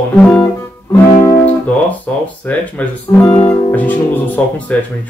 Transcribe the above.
Né? Dó, Sol, sétima, mas a gente não usa o Sol com sétima, a gente